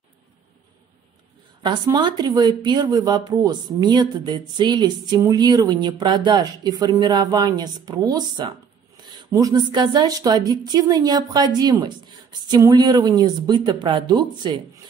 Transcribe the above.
Рассматривая первый вопрос, методы, цели стимулирования продаж и формирования спроса, можно сказать, что объективная необходимость в стимулировании сбыта продукции.